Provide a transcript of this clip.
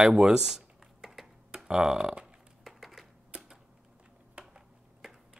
I was